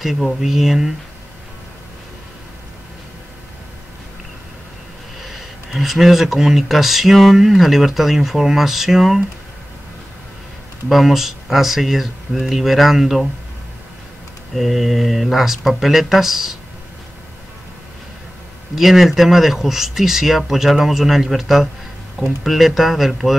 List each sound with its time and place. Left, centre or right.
0.0 s speech: centre
5.2 s speech: centre
10.9 s speech: centre
14.5 s speech: centre
18.8 s speech: centre